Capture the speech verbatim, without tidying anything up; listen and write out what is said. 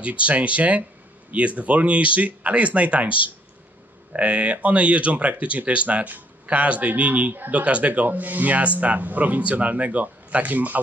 Trzęsie, jest wolniejszy, ale jest najtańszy. E, one jeżdżą praktycznie też na każdej linii, do każdego miasta prowincjonalnego takim.